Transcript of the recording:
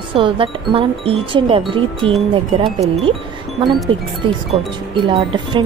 So that మనం each and every theme దగ్గర వెళ్ళి మనం పిక్స్ తీసుకోవచ్చు. ఇలా డిఫరెంట్.